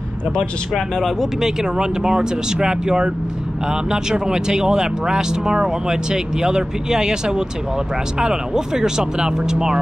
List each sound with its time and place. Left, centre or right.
0.7 s speech: centre
1.4 s speech: right